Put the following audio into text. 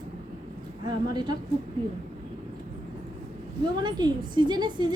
আর আমার এটা খুব প্রিয়। প্রিয় মানে কি, সিজনে।